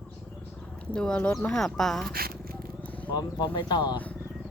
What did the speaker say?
ดูเอารถมาหาปลา พร้อมพร้อมไปต่อ